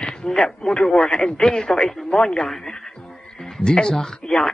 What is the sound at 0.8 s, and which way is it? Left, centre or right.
Speech, centre.